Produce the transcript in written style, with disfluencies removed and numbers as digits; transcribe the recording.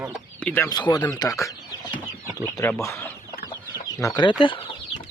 Підемо сходимо так. Тут треба накрити.